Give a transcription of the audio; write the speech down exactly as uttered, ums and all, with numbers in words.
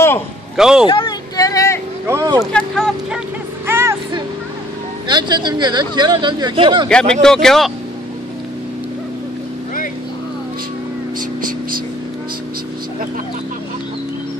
Go. Go. Go. You can come kick his ass. Get me to go.